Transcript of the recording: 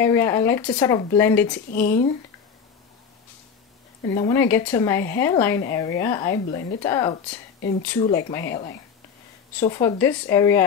Area, I like to sort of blend it in, and then when I get to my hairline area, I blend it out into like my hairline. So for this area,